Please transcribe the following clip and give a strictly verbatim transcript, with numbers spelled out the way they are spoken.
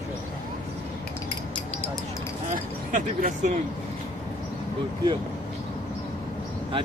Hadi biraz sonra. Korkuyor.